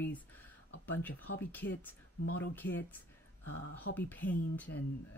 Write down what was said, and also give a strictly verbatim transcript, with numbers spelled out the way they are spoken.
A bunch of hobby kits, model kits, uh, hobby paint, and